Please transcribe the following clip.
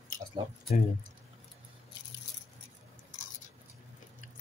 Aslap.